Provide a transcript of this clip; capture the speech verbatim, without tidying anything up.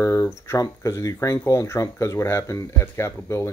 Trump because of the Ukraine call and Trump because of what happened at the Capitol building.